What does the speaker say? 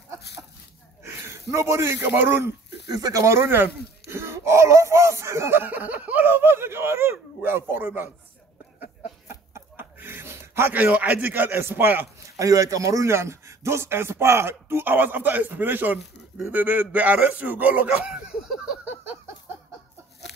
Nobody in Cameroon is a Cameroonian. All of us, all of us in Cameroon, we are foreigners. How can your ID card expire and you're a Cameroonian? Just expire 2 hours after expiration, they arrest you, go local.